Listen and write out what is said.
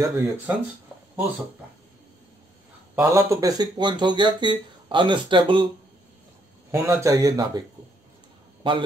Reactions हो सकता है। पहला तो बेसिक पॉइंट हो गया कि अनस्टेबल होना चाहिए नाभिक को। मान।